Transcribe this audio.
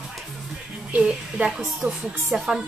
Ed è questo fucsia.